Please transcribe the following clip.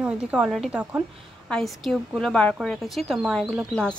ওইদিকে অলরেডি তখন আইস কিউবগুলো বার করে রেখেছি, তো মা এগুলো গ্লাস।